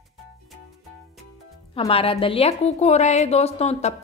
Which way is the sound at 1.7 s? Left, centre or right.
Left.